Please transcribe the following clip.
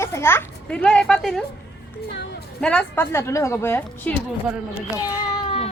তুই লই এই পাতিল মেরাজ পাতলা তুলে হোক বয়ে সিঁড়ি ঘরের মধ্যে যাও।